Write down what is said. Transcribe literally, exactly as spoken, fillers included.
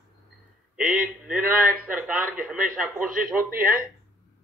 एक निर्णायक सरकार की हमेशा कोशिश होती है।